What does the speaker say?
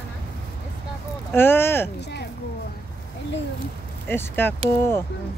เออ ลืม Escargot.